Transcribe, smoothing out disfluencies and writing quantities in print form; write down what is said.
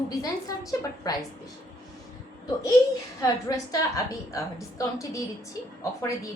Design ছাড়ছে, but price বেশি। তো এই ড্রেসটা আমি ডিসকাউন্টে দিয়ে দিচ্ছি, অফারে দিয়ে।